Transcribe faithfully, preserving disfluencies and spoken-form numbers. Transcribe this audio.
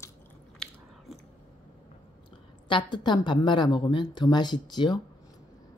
따뜻한 밥 말아 먹으면 더 맛있지요.